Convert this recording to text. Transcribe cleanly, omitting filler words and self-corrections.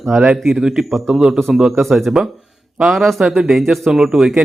4219 vote സ്വന്തമാക്കാൻ സാധിച്ചപ്പോൾ ആറാം സ്ഥാനത്ത് ഡേഞ്ചർ സോണിലോട്ട് പോയിക്കാൻ.